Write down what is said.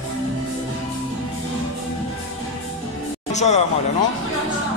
Domnișoara Amalia, nu?